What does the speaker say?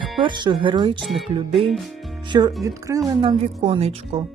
Перших героїчних людей, що відкрили нам віконечко.